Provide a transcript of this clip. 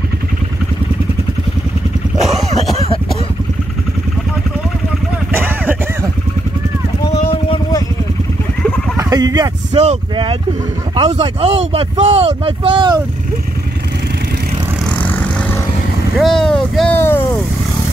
I'm like the only one wet. I'm the only one wet here. You got soaked, man. I was like, oh, my phone, my phone. Go, go.